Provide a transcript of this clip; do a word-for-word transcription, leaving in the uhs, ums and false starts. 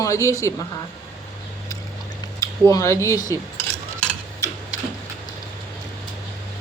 วงละยี่สิบนะคะ พวงละยี่สิบ